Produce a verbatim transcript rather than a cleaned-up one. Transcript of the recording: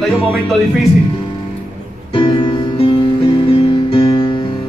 Hay un momento difícil.